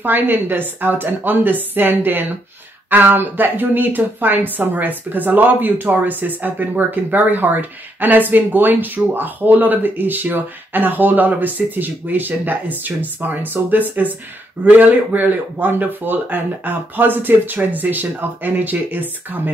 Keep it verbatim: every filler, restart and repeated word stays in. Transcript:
Finding this out and understanding um, that you need to find some rest, because a lot of you Tauruses have been working very hard and has been going through a whole lot of the issue and a whole lot of the situation that is transpiring. So this is really, really wonderful, and a positive transition of energy is coming.